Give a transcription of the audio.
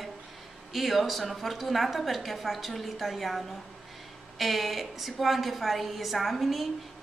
Io sono fortunata perché faccio l'italiano e si può anche fare gli esami.